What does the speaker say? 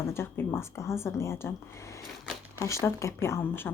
Bir maska hazırlayacağam. 80 qəpik almışam.